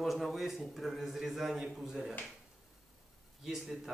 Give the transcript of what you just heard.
Можно выяснить при разрезании пузыря. Если